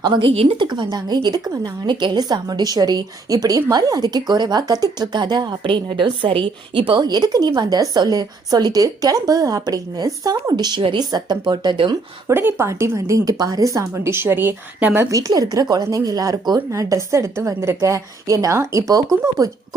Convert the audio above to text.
அவங்க என்னத்துக்கு வந்தாங்க, எதுக்கு வந்தாங்கன்னு கேளு சாமுண்டீஸ்வரி. இப்படி மரியாதைக்கு குறைவா கத்திட்டு இருக்காத அப்படின்னதும் சரி இப்போ எதுக்கு நீ வந்த சொல்லு, சொல்லிட்டு கிளம்பு அப்படின்னு சாமுண்டீஸ்வரி சத்தம் போட்டதும் உடனே பாட்டி வந்து இங்க பாரு சாமுண்டீஸ்வரி, நம்ம வீட்டுல இருக்கிற குழந்தைங்க எல்லாருக்கும் நான் ட்ரெஸ் எடுத்து வந்திருக்கேன். ஏன்னா இப்போ